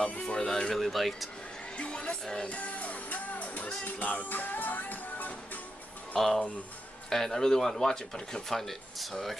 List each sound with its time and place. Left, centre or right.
0.0 s a sound: left
0.5 s music: centre
0.7 s speech: centre
1.8 s music: left
2.4 s music: left
6.1 s speech: centre